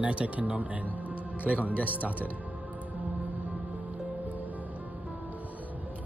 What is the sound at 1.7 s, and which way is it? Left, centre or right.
Speech, left.